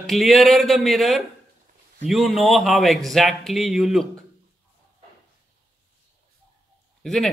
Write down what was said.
Clearer the mirror, you know how exactly you look. Isn't it?